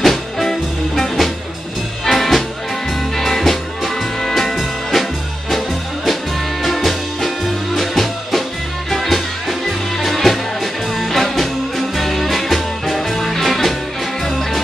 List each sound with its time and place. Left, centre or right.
0.0 s music: centre
6.6 s music: centre